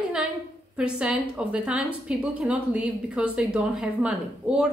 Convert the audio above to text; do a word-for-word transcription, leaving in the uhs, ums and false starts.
ninety-nine percent of the times people cannot live because they don't have money, or